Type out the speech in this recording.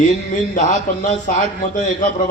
इन मिन 10, 50, 60 मतं एका.